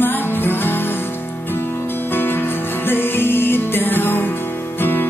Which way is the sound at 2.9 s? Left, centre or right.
Left.